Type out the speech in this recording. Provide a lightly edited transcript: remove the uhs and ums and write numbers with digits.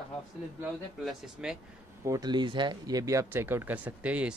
Half sleeve blouse है, plus इसमें पोटलीज है, ये भी आप चेकआउट कर सकते हो। ये।